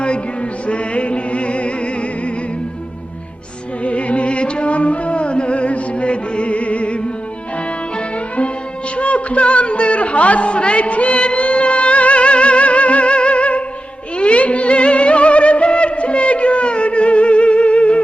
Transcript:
Güzelim, seni candan özledim. Çoktandır hasretinle inliyor dertli gönül.